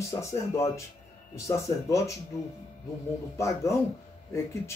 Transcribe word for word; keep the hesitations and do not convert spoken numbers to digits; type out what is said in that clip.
Sacerdotes. Os sacerdotes do, do mundo pagão é que